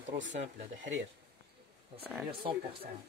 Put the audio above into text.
Trop simple، هذا حرير، حرير 100%.